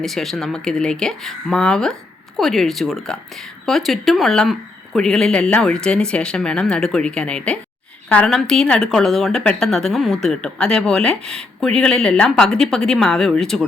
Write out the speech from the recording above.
ശേഷം നമുക്കിതിലേക്ക് മാവ് കോരി ഒഴിച്ചു കൊടുക്കാം. അപ്പോൾ ചുറ്റുമുള്ള കുഴികളിലെല്ലാം ഒഴിച്ചതിന് ശേഷം വേണം നടുക്കൊഴിക്കാനായിട്ട്. കാരണം തീ നടുക്കുള്ളത് കൊണ്ട് പെട്ടെന്ന് അതങ്ങ് മൂത്ത് കിട്ടും. അതേപോലെ കുഴികളിലെല്ലാം പകുതി പകുതി മാവേ ഒഴിച്ചു.